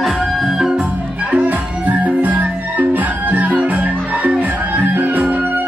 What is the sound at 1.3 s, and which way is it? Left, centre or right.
Music, right.